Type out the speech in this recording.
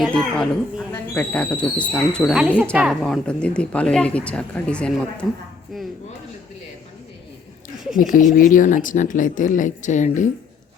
దీపాలు పెట్టాక చూపిస్తాను చూడండి, చాలా బాగుంటుంది దీపాలు వెలిగించాక డిజైన్ మొత్తం. మీకు ఈ వీడియో నచ్చినట్లయితే లైక్ చేయండి.